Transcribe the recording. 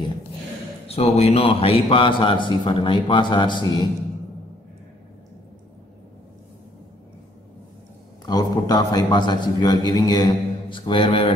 So we know high pass RC, for an high pass RC, output of high pass RC, if you are giving a square wave.